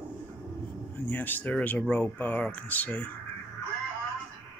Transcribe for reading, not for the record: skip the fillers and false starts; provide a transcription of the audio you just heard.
And yes, there is a roll bar I can see.